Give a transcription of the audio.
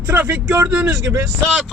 Trafik gördüğünüz gibi saat